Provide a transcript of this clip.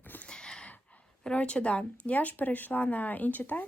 Коротше, да, я ж перейшла на інші.